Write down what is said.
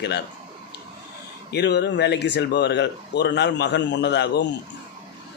இருவரும் வேலைக்கு செல்பவர்கள். ஒரு நாள் மகன் முன்னதாகவும்.